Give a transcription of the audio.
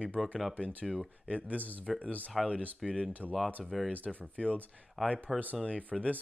Be broken up into, this is highly disputed, into lots of various different fields. I personally, for this